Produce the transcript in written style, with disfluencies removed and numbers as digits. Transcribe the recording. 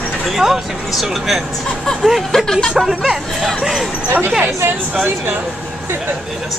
3 dagen in isolement. In isolement? Oké. Geen mens gezien dan? Ja, nee, dat is